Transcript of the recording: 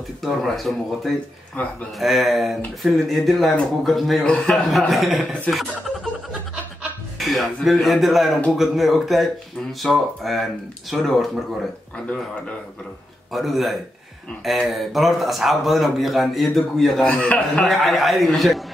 Dhowr mar soo muuqatay. Wax badan. Finland iyo Deadline oo ku gadmay oo Fiican, si Finland iyo Deadline oo ku gadmay, ogtahay. Soo dhawo horta marka hore. Waa dhawaha, waa dhawaha, bro. Waa dhowdahay. Bal horta asxaab badan oo ku yaqaan iyo dad ku yaqaan, magacaaga caadiga u sheeg.